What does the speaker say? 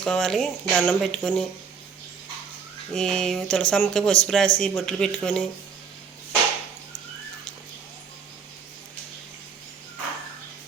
కోవాలి. దండం పెట్టుకొని ఈ తులసమ్మకి పసుపు రాసి బొట్లు పెట్టుకొని.